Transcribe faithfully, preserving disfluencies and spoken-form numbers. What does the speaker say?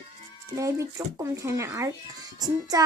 랩이 조금 되네. 알, 진짜.